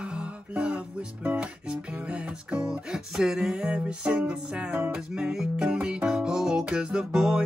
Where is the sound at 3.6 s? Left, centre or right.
Centre.